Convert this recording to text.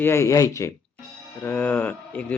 यायचे. तर एक.